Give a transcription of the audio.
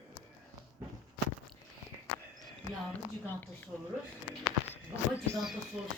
Yavru Gigantosaurus, baba Gigantosaurus.